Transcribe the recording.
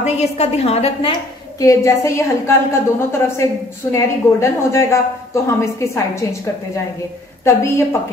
आपने ये इसका ध्यान रखना है कि जैसे ये हल्का हल्का दोनों तरफ से सुनहरी गोल्डन हो जाएगा तो हम इसकी साइड चेंज करते जाएंगे, तभी ये पके।